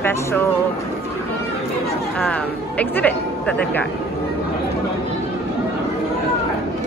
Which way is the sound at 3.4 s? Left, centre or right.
Centre.